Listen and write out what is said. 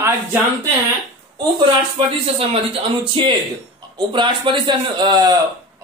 आज जानते हैं उपराष्ट्रपति से संबंधित अनुच्छेद, उपराष्ट्रपति से।